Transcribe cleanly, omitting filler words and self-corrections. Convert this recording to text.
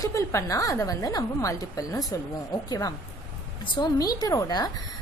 பண்ணால் அதை வந்து நம்ம மல்டிபிள்னு சொல்லுவோம். ஓகேவா? ஸோ மீட்டரோட